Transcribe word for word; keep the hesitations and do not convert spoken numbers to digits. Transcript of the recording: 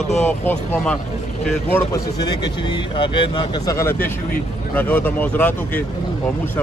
تو خوست ماما چې دواړو په سلسلې کې چې هغه نه که څه غلطۍ شوي، نو هغه ته معذرت وکړي او موږ سره.